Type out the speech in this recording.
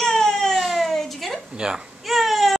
Yay! Did you get it? Yeah. Yay!